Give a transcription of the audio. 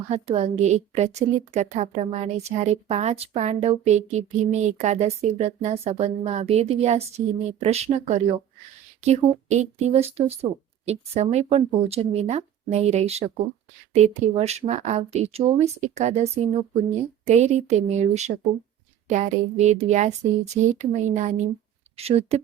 મહત્વ અંગે એક પ્રચલિત કથા પ્રમાણે જ્યારે પાંચ પાંડવ પૈકી ભીમે એકાદશી વ્રતના સંબંધમાં વેદવ્યાસજીને પ્રશ્ન કર્યો કે હું એક દિવસ તો શું, એક સમય પણ ભોજન વિના નહીં રહી શકું, તેથી વર્ષમાં આવતી 24 એકાદશીનું પુણ્ય કઈ રીતે મેળવી શકું? ત્યારે વેદવ્યાસે જેઠ મહિનાની શુદ્ધ